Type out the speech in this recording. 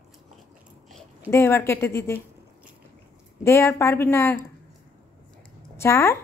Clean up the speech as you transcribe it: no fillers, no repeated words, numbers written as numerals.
দে এবার কেটে দি, দে দে, আর পারবি না। চার।